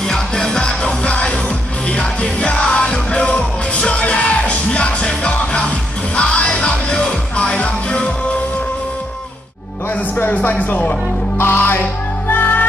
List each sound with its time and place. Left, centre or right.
0.0 s music: centre
10.1 s speech: left
11.3 s music: left